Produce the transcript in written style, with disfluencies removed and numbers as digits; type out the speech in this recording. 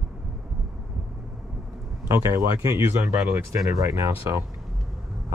Okay, well, I can't use Unbridled Extended right now, so.